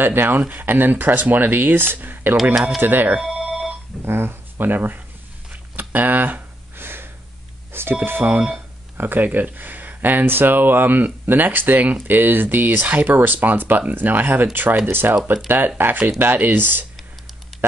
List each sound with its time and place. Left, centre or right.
0.0 s speech: right
3.2 s telephone bell ringing: centre
4.0 s speech: right
5.5 s a sound: right
8.0 s speech: right